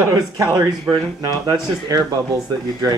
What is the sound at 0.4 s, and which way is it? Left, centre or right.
Speech, right.